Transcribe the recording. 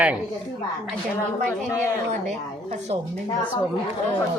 ง อันอย่างนี้ไม่ใช่เรียกนวดเลยผสมไม่ ผสม เออ